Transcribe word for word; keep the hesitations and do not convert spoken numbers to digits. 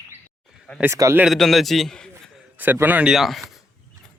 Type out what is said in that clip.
Guys, கல் எடுத்துகிட்டு வந்தாச்சு. செட் பண்ண வேண்டியதான்.